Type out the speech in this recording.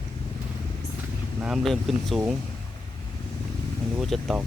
น้ำเริ่มขึ้นสูง ไม่รู้จะตอก